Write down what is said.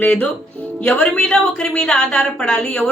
లేదు. ఎవరి మీద ఒకరి మీద ఆధారపడాలి. ఎవరు.